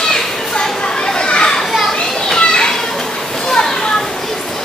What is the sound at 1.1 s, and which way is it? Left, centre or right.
Children playing, left.